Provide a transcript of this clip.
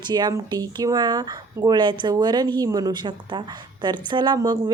आमटी किंवा गोळ्याचं वरणही म्हणू शकता. तर चला मग.